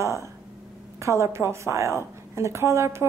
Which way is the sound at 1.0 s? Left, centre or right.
Right.